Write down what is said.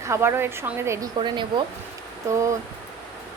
খাবারও এর সঙ্গে রেডি করে নেব। তো।